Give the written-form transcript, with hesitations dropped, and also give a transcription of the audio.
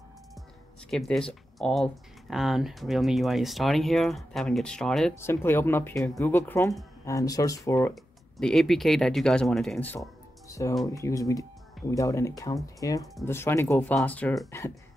Skip this all, and Realme UI is starting here. Tap and get started. Simply open up your Google Chrome and search for the APK that you guys wanted to install. So use without an account here. I'm just trying to go faster.